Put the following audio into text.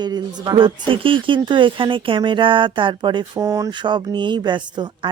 Reels. প্রত্যেকেই কিন্তু এখানে ক্যামেরা, তারপরে ফোন সব নিয়েই ব্যস্ত। আর